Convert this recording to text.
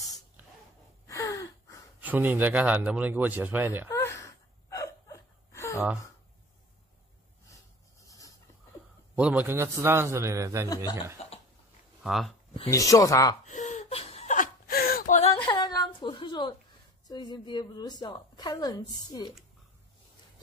兄弟，你在干啥？你能不能给我结帅一点？啊！我怎么跟个智障似的呢？在你面前，啊！你笑啥？我刚看到这张图的时候就已经憋不住笑，开冷气。